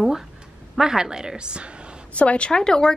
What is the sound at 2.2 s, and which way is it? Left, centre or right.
Speech, left.